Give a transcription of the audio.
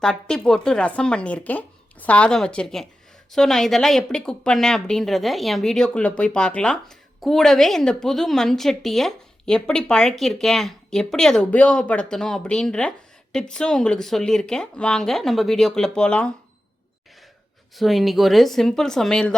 தட்டி போட்டு ரசம் பண்ணியிருக்கேன், சாதம் வச்சுருக்கேன். ஸோ நான் இதெல்லாம் எப்படி குக் பண்ணேன் அப்படின்றத என் வீடியோக்குள்ளே போய் பார்க்கலாம். கூடவே இந்த புது மண்சட்டியை எப்படி பழக்கியிருக்கேன், எப்படி அதை உபயோகப்படுத்தணும் அப்படின்ற டிப்ஸும் உங்களுக்கு சொல்லியிருக்கேன். வாங்க நம்ம வீடியோக்குள்ளே போகலாம். ஸோ இன்றைக்கி ஒரு சிம்பிள் சமையல்.